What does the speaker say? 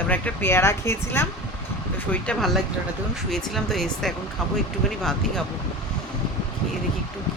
তারপরে একটা পেয়ারা খেয়েছিলাম, তো শরীরটা ভালো লাগছিল না, তখন শুয়েছিলাম, তো এসে এখন খাবো একটুখানি ভাতই খাবো, খেয়ে দেখি একটু।